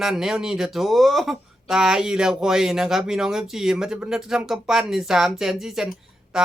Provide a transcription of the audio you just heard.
นั่นแนวนี้จะโถ ตายอีกแล้วคอยนะครับ พี่น้อง FC มันจะเป็นทำกำปั้นนี่300,000 400,000